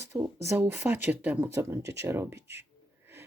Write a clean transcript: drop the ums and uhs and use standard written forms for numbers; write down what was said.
Zaufacie temu, co będziecie robić.